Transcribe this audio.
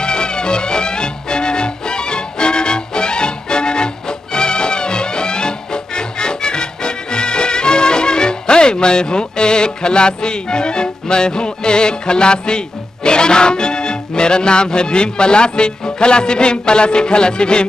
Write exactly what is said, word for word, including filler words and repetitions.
हे, मैं हूँ एक खलासी, मैं हूँ एक खलासी। तेरा नाम? मेरा नाम है भीम पलासी, खलासी भीम पलासी, खलासी भीम।